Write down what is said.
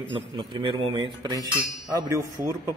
No primeiro momento, para a gente abrir o furo para